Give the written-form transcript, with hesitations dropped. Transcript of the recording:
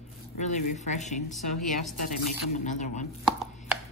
Really refreshing. So he asked that I make him another one.